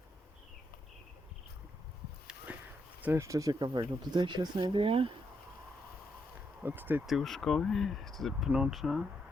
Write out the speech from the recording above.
Co jeszcze ciekawego tutaj się znajduje? O, tutaj tył szkoły, tutaj pnącza.